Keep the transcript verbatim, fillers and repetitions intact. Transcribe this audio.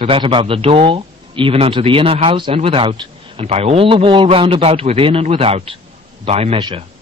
To that above the door, even unto the inner house and without, and by all the wall round about within and without, by measure.